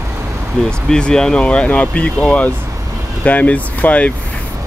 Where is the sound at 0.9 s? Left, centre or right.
Centre.